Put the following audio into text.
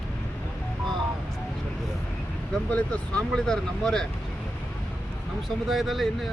ಬೆಂಬಲಿತ ಸ್ವಾಮಿಗಳಿದ್ದಾರೆ ನಮ್ಮವರೇ, ನಮ್ಮ ಸಮುದಾಯದಲ್ಲಿ. ಇನ್ನು.